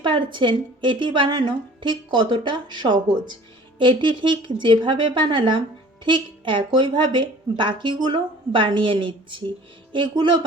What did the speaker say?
পারছেন এটি বানানো ঠিক কতটা সহজ। এটি ঠিক যেভাবে বানালাম ঠিক একইভাবে বাকিগুলো বানিয়ে নিচ্ছি। এগুলো।